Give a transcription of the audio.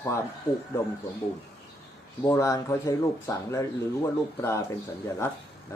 ความอุดมสมบูรณ์ โบราณเขาใช้รูปสังและหรือว่ารูปปลาเป็นสัญลักษณ์นะ